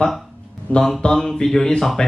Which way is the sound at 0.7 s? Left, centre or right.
Left.